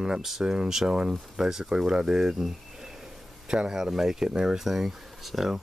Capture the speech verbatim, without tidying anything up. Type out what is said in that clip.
Up soon, showing basically what I did and kind of how to make it and everything. So.